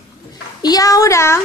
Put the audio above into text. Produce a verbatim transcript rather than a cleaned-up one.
Y ahora